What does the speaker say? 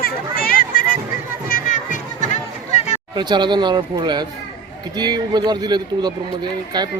प्रचाराचा नारळ फोडलाय आज. किती उमेदवार दिले होते तुळजापूरमध्ये आणि काय?